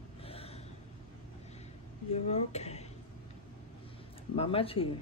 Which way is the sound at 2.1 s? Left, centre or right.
Centre.